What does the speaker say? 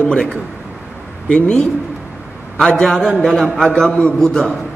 Mereka. Ini ajaran dalam agama Buddha.